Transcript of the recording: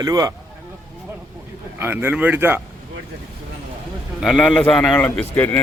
ഹലുവ. ആ, എന്തെങ്കിലും മേടിച്ചാ? നല്ല നല്ല സാധനങ്ങൾ, ബിസ്ക്കറ്റിന്.